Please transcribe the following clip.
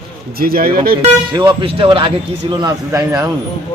যে জায়গাটায় সে অফিসটা ওর আগে কি ছিল না জানি না।